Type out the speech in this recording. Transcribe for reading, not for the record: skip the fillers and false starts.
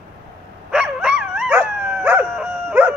(no speech)